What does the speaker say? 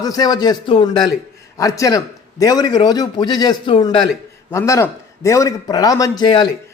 సేవ చేస్తూ ఉండాలి. అర్చనం, దేవునికి రోజు పూజ చేస్తూ ఉండాలి. వందనం, దేవునికి ప్రణామం చేయాలి.